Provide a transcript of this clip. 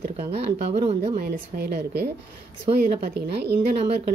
கொடுத்துருக்காங்க. அண்ட் பவரும் வந்து -5ல இருக்குது. ஸோ இதில் பார்த்தீங்கன்னா இந்த நம்பருக்கு.